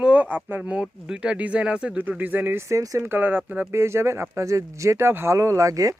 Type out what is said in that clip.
আপনার মোট দুইটা ডিজাইন আছে, দুটো ডিজাইনের same same colour আপনারা পেয়ে যাবেন। আপনাদের যেটা ভালো লাগে।